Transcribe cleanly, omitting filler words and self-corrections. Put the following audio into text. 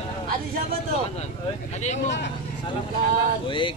Adik siapa tuh? Adikmu. Bukan.